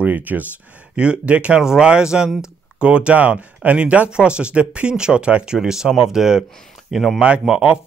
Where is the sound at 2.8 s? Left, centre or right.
Right; by 7.2 s centre.